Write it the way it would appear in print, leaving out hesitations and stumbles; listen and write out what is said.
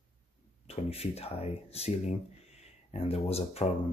20 feet high ceiling, and there was a problem.